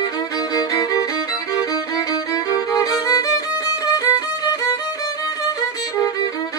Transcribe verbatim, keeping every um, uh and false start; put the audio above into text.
(no speech)